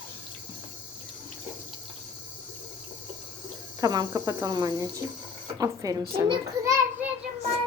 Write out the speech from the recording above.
Tamam, kapatalım anneciğim. Aferin sana. Şimdi kremlerim.